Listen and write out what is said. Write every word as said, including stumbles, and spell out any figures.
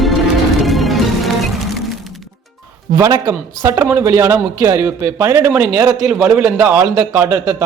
வணக்கம். சற்றுமுன் வெளியான முக்கிய அறிவிப்பு. பன்னிரண்டு மணி நேரத்தில் வலுவிழந்த ஆழ்ந்த காற்றழுத்த.